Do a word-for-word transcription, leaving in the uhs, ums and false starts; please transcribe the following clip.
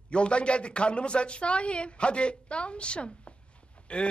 Yoldan geldik, karnımız aç. Sahi. Hadi. Dalmışım.